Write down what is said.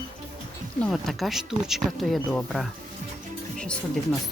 Ну, от така штучка, то є добра. 690.